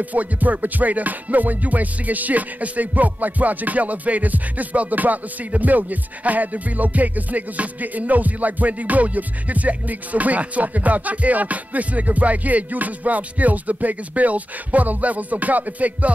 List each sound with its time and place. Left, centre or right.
0.0 s music: right